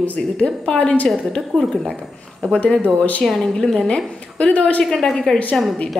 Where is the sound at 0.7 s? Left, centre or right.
Left.